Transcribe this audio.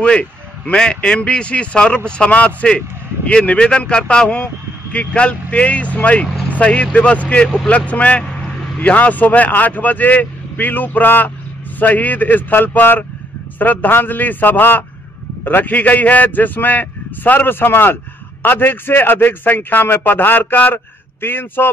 हुए मैं एमबीसी सर्व समाज से ये निवेदन करता हूं कि कल 23 मई शहीद दिवस के उपलक्ष्य में यहां सुबह 8 बजे पीलूपुरा शहीद स्थल पर श्रद्धांजलि सभा रखी गई है, जिसमें सर्व समाज अधिक से अधिक संख्या में पधारकर 300।